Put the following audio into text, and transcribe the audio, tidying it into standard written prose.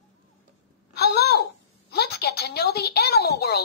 Hello! Let's get to know the animal world.